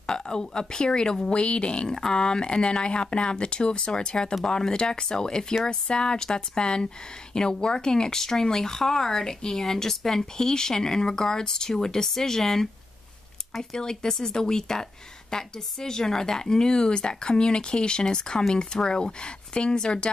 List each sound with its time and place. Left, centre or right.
0.0 s a woman's voice: centre